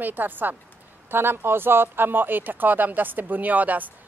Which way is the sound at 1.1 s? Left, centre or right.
Right.